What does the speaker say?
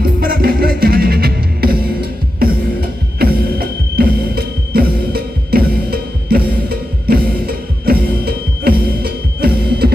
มารักกันด้วยใจ